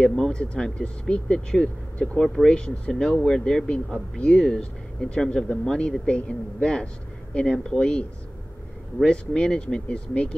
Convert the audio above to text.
Have moments of time to speak the truth to corporations to know where they're being abused in terms of the money that they invest in employees. Risk management is making